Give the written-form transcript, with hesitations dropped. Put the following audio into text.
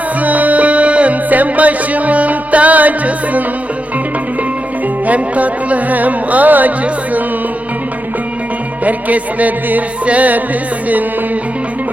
Sen başımın tacısın, hem tatlı hem acısın. Herkes nedirse desin.